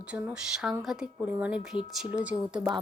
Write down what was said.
জন্য সাংঘাতিক পরিমাণে ভিড় ছিল, যেহেতু।